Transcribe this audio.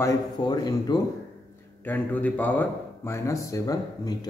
54 into 10 to the power -7 meter.